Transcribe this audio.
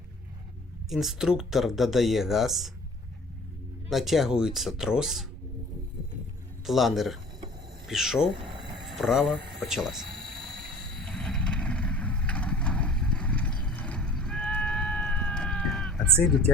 Інструктор додає газ, натягується трос, планер пішов, вправа почалась. А це дитячий.